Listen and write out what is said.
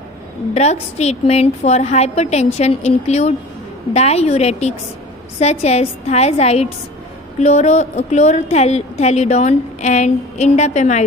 Drugs treatment for hypertension include diuretics such as thiazides, chlorthalidone and indapamide.